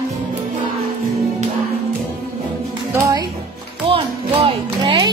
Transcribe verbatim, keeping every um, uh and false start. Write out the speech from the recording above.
doi, unu, doi, trei.